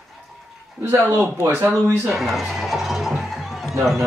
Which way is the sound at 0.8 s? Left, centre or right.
Right.